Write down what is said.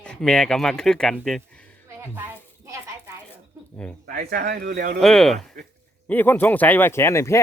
แม่ก็มักคือกันติ แม่ไปแม่ไปตายเลย เออ ตายซะให้รู้แล้วรู้ เออ มีคนสงสัยว่าแขนนี่แพ้